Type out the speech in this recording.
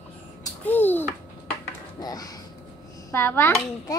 Baba.